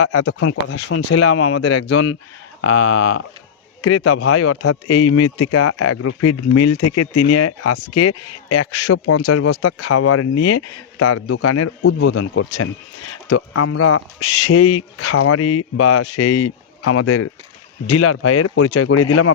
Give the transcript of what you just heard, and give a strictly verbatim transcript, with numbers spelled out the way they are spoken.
এতক্ষণ কথা শুনছিলাম আমাদের একজন আহ, ক্রেতা ভাই, অর্থাৎ এই মৃত্তিকা অ্যাগ্রোফিড মিল থেকে তিনি আজকে একশো পঞ্চাশ বস্তা খাবার নিয়ে তার দোকানের উদ্বোধন করছেন। তো আমরা সেই খামারি বা সেই আমাদের ডিলার ভাইয়ের পরিচয় করিয়ে দিলাম।